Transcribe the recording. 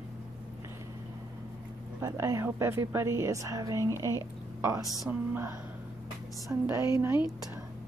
But I hope everybody is having a awesome Sunday night.